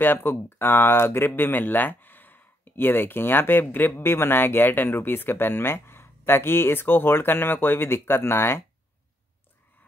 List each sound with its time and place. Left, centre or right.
0.0 s speech: left